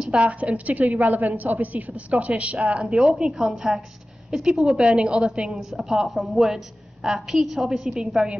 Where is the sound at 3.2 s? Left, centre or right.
Centre.